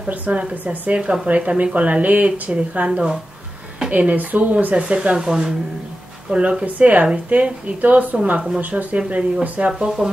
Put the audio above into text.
Personas que se acercan por ahí también con la leche, dejando en el Zoom, se acercan con lo que sea, ¿viste? Y todo suma, como yo siempre digo, sea poco.